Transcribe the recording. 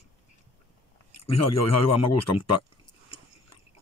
Lihakin on ihan hyvä makusta, mutta.